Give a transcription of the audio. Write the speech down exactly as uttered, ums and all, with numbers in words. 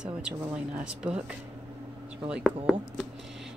So it's a really nice book. It's really cool.